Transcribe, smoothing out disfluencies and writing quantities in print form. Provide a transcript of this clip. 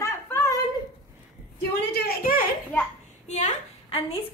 That fun? Do you want to do it again? Yeah. Yeah? And this